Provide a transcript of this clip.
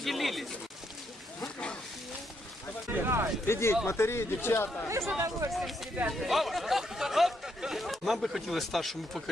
Ідіть, матері, дівчата. Нам би хотілося старшому поколінню.